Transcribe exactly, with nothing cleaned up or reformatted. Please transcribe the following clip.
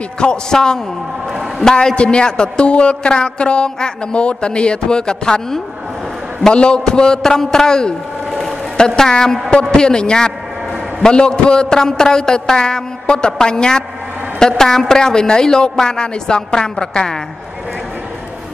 ភិក្ខុសង្ឃដែលជាអ្នកទទួលក្រាលក្រងអនុមោទនាធ្វើកឋិន បើលោកធ្វើត្រឹមត្រូវទៅតាមពុទ្ធានុញ្ញាត បើលោកធ្វើត្រឹមត្រូវទៅតាមពុទ្ធបញ្ញត្តិ ទៅតាមព្រះវិន័យ លោកបានអានិសង្សប្រាំប្រការ។